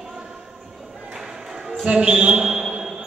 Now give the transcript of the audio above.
Замена.